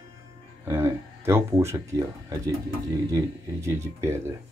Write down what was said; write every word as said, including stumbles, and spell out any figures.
Tá vendo aí? Até o puxo aqui, ó, é de, de, de, de, de, de pedra.